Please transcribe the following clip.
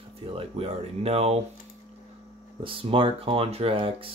I feel like we already know the smart contracts.